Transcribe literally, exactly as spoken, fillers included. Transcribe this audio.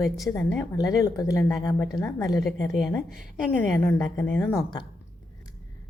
വെച്ച് തന്നെ വളരെ എളുപ്പത്തിൽ ഉണ്ടാക്കാൻ പറ്റുന്ന നല്ലൊരു കറിയാണ്. എങ്ങനെയാണ് ഉണ്ടാക്കുന്നതെന്ന് നോക്കാം.